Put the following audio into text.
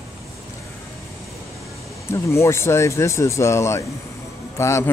There's more safe. This is like 500.